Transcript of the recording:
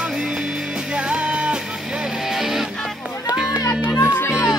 Y ya no.